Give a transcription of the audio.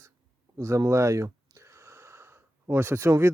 Землею. Ось у цьому відео.